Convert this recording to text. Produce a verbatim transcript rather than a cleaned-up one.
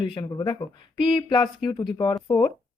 Solution করবো। দেখো, P plus Q to the power four.